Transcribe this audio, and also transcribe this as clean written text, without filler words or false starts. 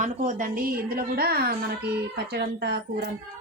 అనుకోవద్దండి. ఇందులో కూడా మనకి పచ్చడంతా కూర.